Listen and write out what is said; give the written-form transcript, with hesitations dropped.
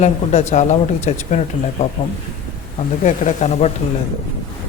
అనుకుంటా చాలా మటుకు చచ్చిపోయినట్టున్నాయి పాపం, అందుకే ఎక్కడ కనబడటం లేదు.